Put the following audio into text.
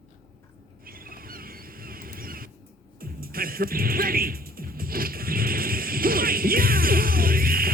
Ready! Yeah!